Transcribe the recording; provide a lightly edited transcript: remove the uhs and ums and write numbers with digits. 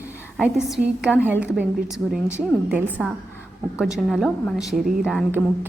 అయితే sweet corn health benefits గురించి మీకు తెలుసా? మొక్కజొన్నలో మన శరీరానికి ముఖ్య.